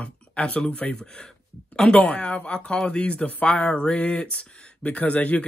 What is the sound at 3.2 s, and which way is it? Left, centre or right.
Speech, left.